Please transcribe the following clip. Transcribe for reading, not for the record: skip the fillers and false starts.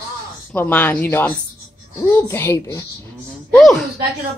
Well, mine, you know, I'm, ooh, baby. Ooh.